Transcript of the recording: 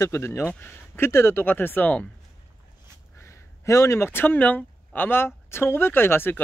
했거든요. 그때도 똑같았어. 회원이 막 1000명? 아마 1500까지 갔을 거야.